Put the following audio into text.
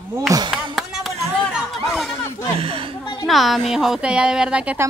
La mona voladora. No, mijo, usted ya de verdad que está